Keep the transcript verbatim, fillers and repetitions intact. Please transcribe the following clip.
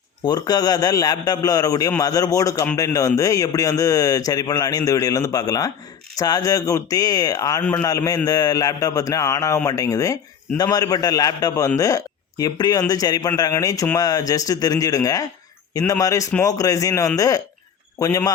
Work ஆகாத லேப்டாப்பில் வரக்கூடிய மதர் போர்டு கம்ப்ளைண்ட்டை வந்து எப்படி வந்து சரி பண்ணலான்னு இந்த வீடியோவில் வந்து பார்க்கலாம். சார்ஜர் குத்தி ஆன் பண்ணாலுமே இந்த லேப்டாப் பார்த்தீங்கன்னா ஆன் ஆக மாட்டேங்குது. இந்த மாதிரிப்பட்ட லேப்டாப்பை வந்து எப்படி வந்து சரி பண்ணுறாங்கன்னு சும்மா ஜஸ்ட்டு தெரிஞ்சிடுங்க. இந்த மாதிரி ஸ்மோக் ரெசின் வந்து கொஞ்சமாக.